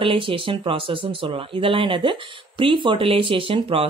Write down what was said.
Fertilisation ப்ராசஸ்ன்னு சொல்லலாம். இதெல்லாம் என்னது? Pre fertilisation process.